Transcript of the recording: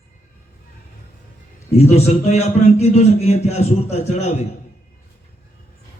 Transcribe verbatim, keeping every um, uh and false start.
એ તો સંતોએ આપણને કીધું છે કે અહીંયાથી આ સુરતા ચડાવે.